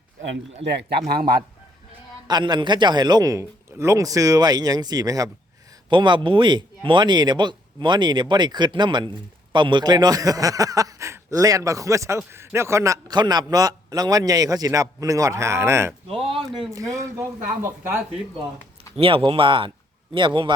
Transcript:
อันแรกจับหางบัตร อันเขาเจ้าให้ลงชื่อไว้อิหยังซี้ไหมครับ ผมว่าบุ้ย หมอนี่เนี่ยบ่ได้คิดนำมันปลาหมึกเลยเนาะ แล่นบักหัวเสาเนี่ย เขานับเนาะ รางวัลใหญ่เขาสินับ 1 ฮอด 5 นะ สอง หนึ่ง หนึ่ง สอง สาม บอก 30 บ่ เมียผมว่า